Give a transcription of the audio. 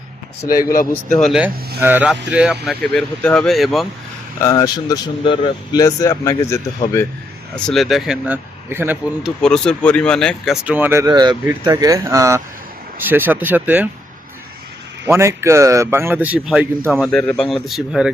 আসলে এগুলা বুঝতে হলে রাত্রে আপনাকে বের হতে হবে এবং সুন্দর সুন্দর প্লেসে আপনাকে যেতে হবে। আসলে দেখেন, এখানে কিন্তু প্রচুর পরিমাণে কাস্টমারের ভিড় থাকে। সে সাথে সাথে অনেক বাংলাদেশি ভাই কিন্তু, আমাদের বাংলাদেশি ভাইরা।